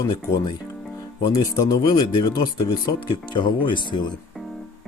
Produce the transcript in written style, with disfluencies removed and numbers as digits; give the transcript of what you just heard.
Коней. Вони становили 90% тягової сили.